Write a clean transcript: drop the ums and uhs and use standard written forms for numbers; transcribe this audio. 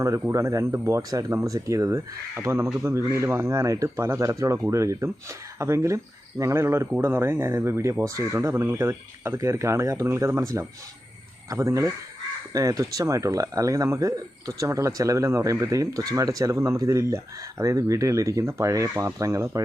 ഒരു കൂടാണ് രണ്ട് ബോക്സായിട്ട് നമ്മൾ സെറ്റ് ചെയ്തത്. അപ്പോൾ നമുക്കിപ്പം വിപണിയിൽ വാങ്ങാനായിട്ട് പല തരത്തിലുള്ള കൂടുകൾ കിട്ടും. അപ്പോൾ എങ്കിലും ഞങ്ങളിലുള്ള ഒരു കൂടെന്ന് പറഞ്ഞാൽ ഞാനിപ്പോൾ വീഡിയോ പോസ്റ്റ് ചെയ്തിട്ടുണ്ട്. അപ്പോൾ നിങ്ങൾക്കത് കയറി കാണുക. അപ്പോൾ നിങ്ങൾക്കത് മനസ്സിലാവും. അപ്പോൾ നിങ്ങൾ തുച്ഛമായിട്ടുള്ള അല്ലെങ്കിൽ നമുക്ക് തുച്ഛമായിട്ടുള്ള ചിലവിലെന്ന് പറയുമ്പോഴത്തേക്കും തുച്ഛമായിട്ട് ചിലവും നമുക്കിതിലില്ല. അതായത് വീടുകളിലിരിക്കുന്ന പഴയ പാത്രങ്ങൾ, പഴയ